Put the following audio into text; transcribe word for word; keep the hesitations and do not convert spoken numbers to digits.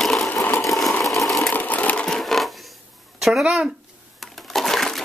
Turn it on.